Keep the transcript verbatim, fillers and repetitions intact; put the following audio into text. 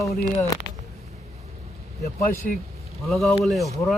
ಅವರಿಯ F I C ಹೊಲಗಾವಲೆ ಹೋರಾಟ.